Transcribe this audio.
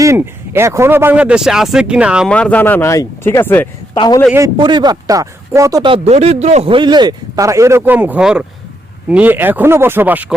এখনো বাংলাদেশে আছে কিনা আমার জানা নাই, ঠিক আছে? তাহলে এই পরিবারটা কতটা দরিদ্র হইলে তারা এরকম ঘর নিয়ে এখনো বসবাস করে।